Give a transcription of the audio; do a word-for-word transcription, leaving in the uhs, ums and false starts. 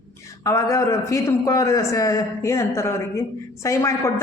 ಅವಾಗ ಅವರು ಫೀ ತುಂಬ್ಕೊಳ್ಳೋರು ಸ ಏನಂತಾರೆ ಅವರಿಗೆ ಸಹಿ ಮಾಡಿ.